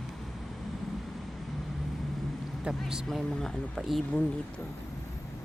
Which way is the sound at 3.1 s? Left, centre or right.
Centre.